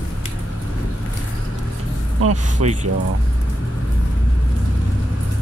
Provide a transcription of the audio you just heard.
Off we go.